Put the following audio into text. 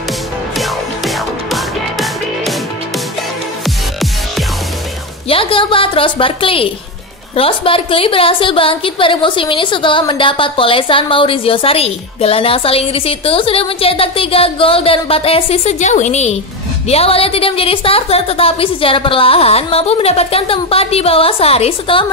Yang keempat, Ross Barkley. Ross Barkley berhasil bangkit pada musim ini setelah mendapat polesan Maurizio Sarri. Gelandang asal Inggris itu sudah mencetak 3 gol dan 4 assist sejauh ini. Di awalnya tidak menjadi starter, tetapi secara perlahan mampu mendapatkan tempat di bawah Sarri setelah